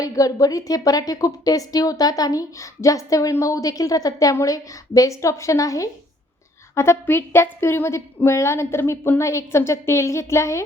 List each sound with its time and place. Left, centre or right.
0.0 s a woman's voice: left